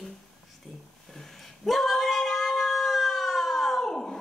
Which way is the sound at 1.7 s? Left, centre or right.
Centre.